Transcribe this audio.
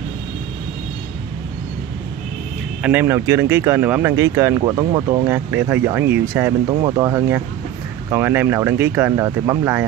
Anh em nào chưa đăng ký kênh thì bấm đăng ký kênh của Tuấn Mô Tô nha, để theo dõi nhiều xe bên Tuấn Mô Tô hơn nha. Còn anh em nào đăng ký kênh rồi thì bấm like.